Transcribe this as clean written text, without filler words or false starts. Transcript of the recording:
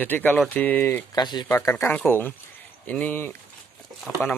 Jadi kalau dikasih pakan kangkung ini